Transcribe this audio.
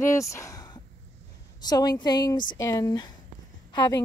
It is sewing things and having